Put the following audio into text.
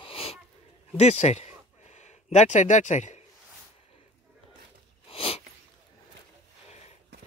This side, that side, that side.